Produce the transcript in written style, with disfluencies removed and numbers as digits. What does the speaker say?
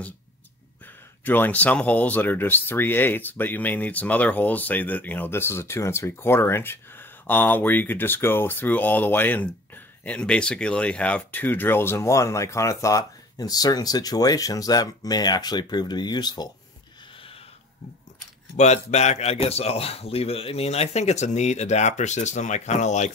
Drilling some holes that are just 3/8, but you may need some other holes, say that, you know, this is a 2 3/4 inch, where you could just go through all the way and basically have two drills in one. And I kind of thought in certain situations that may actually prove to be useful. But back, I guess I'll leave it. I mean, I think it's a neat adapter system. I kind of like